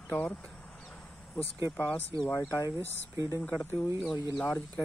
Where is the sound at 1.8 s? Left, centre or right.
Left.